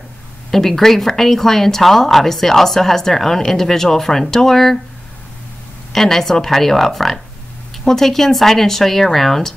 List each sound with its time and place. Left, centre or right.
0.5 s speech: centre
5.9 s speech: centre